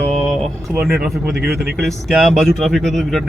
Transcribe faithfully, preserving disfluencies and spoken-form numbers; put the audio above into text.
ખબર નહીં ટ્રાફિકમાંથી કેવી રીતે નીકળીશ. ત્યાં બાજુ ટ્રાફિક હતું વિરાટ.